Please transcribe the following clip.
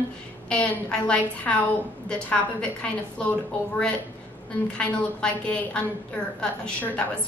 And I liked how the top of it kind of flowed over it and kind of looked like a shirt that was